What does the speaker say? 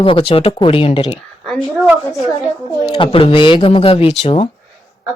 ఒకచోట కూడియుండిరి. అందరూ ఒక చోట కూడి అప్పుడు వేగముగా వీచు.